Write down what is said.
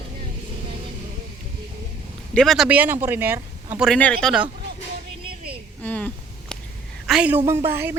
Di ba tabi yan ang foreigner? Ang foreigner ito, no? Foreigner eh. Ay, lumang bahay.